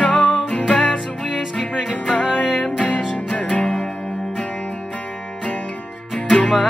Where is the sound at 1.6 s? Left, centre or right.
Centre.